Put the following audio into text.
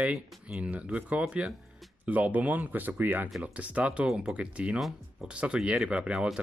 In due copie. Lobomon, questo qui anche l'ho testato un pochettino, ho testato ieri per la prima volta.